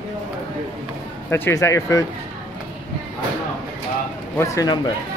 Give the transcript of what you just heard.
Is that your food? What's your number?